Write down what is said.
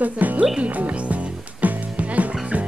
And.